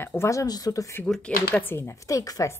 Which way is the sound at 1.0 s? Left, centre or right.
Centre.